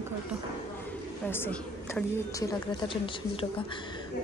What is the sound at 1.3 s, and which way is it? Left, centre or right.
A woman's voice, centre.